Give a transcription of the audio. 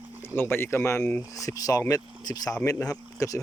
ลงไปอีกประมาณ 12 เมตร 13 เมตรนะครับ เกือบ